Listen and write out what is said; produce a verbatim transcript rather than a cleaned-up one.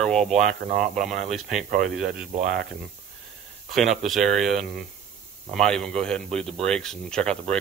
Firewall black or not, but I'm gonna at least paint probably these edges black and clean up this area, and I might even go ahead and bleed the brakes and check out the brake.